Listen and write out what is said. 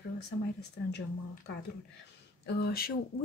Să mai restrângem cadrul. Și